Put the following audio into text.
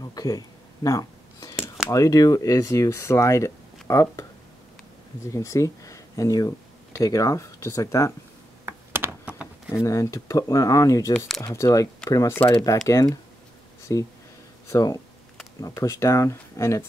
Okay, now all you do is you slide up, as you can see, and you take it off just like that. And then to put one on, you just have to like pretty much slide it back in. See? So now push down and it's